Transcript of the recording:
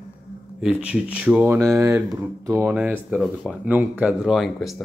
Il ciccione, il bruttone, queste robe qua. Non cadrò in questa.